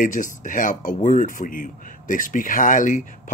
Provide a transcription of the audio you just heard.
They just have a word for you. They speak highly,